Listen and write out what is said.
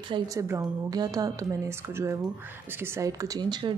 Side से brown हो गया था तो मैंने इसको जो है वो उसकी साइड को चेंज कर।